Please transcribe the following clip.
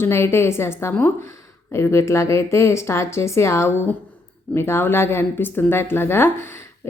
నైటే వేసేస్తాము. ఇది ఇట్లాగైతే స్టార్ట్ చేసి ఆవు మీకు ఆవులాగే అనిపిస్తుందా ఇట్లాగా?